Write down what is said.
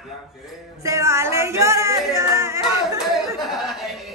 Se vale llorar, llorar.